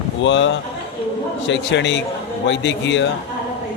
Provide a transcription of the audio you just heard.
व शैक्षणिक, वैद्यकीय.